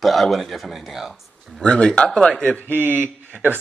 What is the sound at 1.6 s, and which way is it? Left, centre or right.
Speech, centre.